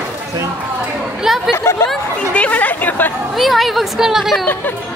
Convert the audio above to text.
Lapit naman! Hindi, malayo. May yung eyebags ko laki oh.